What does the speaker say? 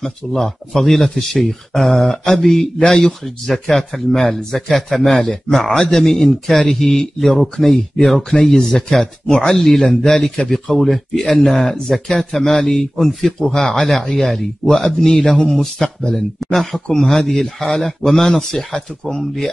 الله. فضيلة الشيخ، أبي لا يخرج زكاة المال، زكاة ماله، مع عدم إنكاره لركني الزكاة، معللا ذلك بقوله بأن زكاة مالي أنفقها على عيالي وأبني لهم مستقبلا. ما حكم هذه الحالة وما نصيحتكم؟